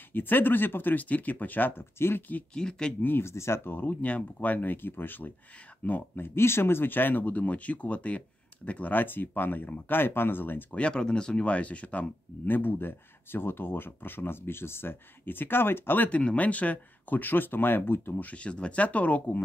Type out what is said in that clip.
І це, друзі, повторюсь, тільки початок, тільки кілька днів з 10 грудня, буквально, які пройшли. Но найбільше ми, звичайно, будемо очікувати декларації пана Єрмака і пана Зеленського. Я, правда, не сумніваюся, що там не буде всього того, про що нас більше все і цікавить, але, тим не менше, хоч щось то має бути, тому що ще з 20-го року ми